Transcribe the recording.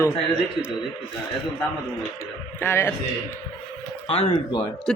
দেখছি তো, দেখছি তো, এত দাম। আর তুই।